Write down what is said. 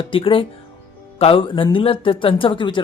तिकडे का नंदिनीला त्यांचा वकील विचार.